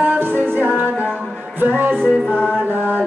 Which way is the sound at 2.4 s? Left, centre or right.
Right.